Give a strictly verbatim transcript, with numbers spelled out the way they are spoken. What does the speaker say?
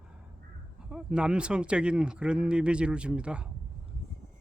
남성적인 그런 이미지를 줍니다.